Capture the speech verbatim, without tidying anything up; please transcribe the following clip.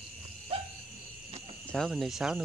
Sáu bên đây sáu nữa.